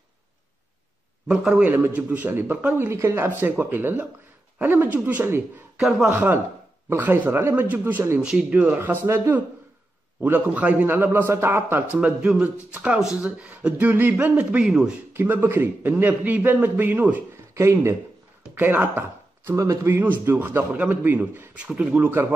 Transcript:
بالقروي على ما تجبدوش عليه، بالقروي اللي كان يلعب cinq وقيله لا، على ما تجبدوش عليه. كارفاخال بالخيثر على ما تجبدوش عليه، ماشي deux خاصنا deux، ولاكم خايفين على بلاصة تاع عطال، تما ال deux ما تقاوش، ال deux اللي يبان ما تبينوش كيما بكري، ال neuf اللي يبان ما تبينوش، كاين neuf كاين عطال، تما ما تبينوش deux واحد آخر كاع ما تبينوش، باش كنتو تقولوا.